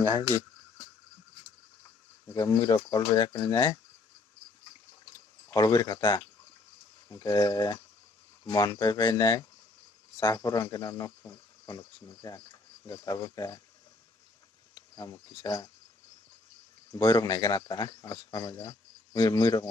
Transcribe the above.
Hai hingke mui rok kolbai yakarnai kolbai rwkha ta hingke mon pai painai chaphuru hingke nono phunuk sinai ta hingke tabuk khe amo kisa boi rok naigana ta o somoi o mui rok.